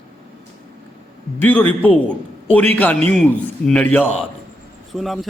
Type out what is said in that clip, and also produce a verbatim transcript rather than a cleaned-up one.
Bureau report, Orica news, Nadiad. શું નામ છે?